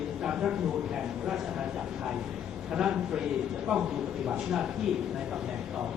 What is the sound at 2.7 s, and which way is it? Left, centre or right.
A man's voice, centre.